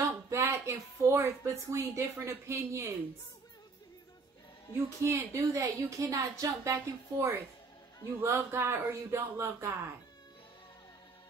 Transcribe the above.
Jump back and forth between different opinions. You can't do that. You cannot jump back and forth. You love God or you don't love God.